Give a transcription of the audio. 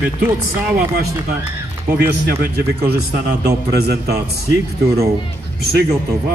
Tu cała właśnie ta powierzchnia będzie wykorzystana do prezentacji, którą przygotowałem.